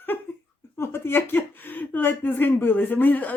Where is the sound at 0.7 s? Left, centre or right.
Left.